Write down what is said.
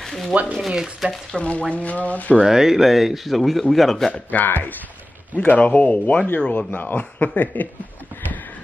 What can you expect from a 1-year-old? Right? Like, she's like, we got a guys. We got a whole 1-year-old now.